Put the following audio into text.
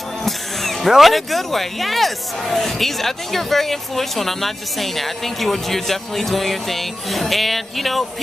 Really? In a good way, yes. I think you're very influential, and I'm not just saying that. I think you're definitely doing your thing, and you know,